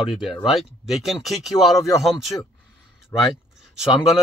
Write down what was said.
There, right? They can kick you out of your home too, right? So I'm going to